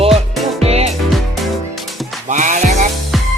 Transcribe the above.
ลูกนี้ มาแล้วครับ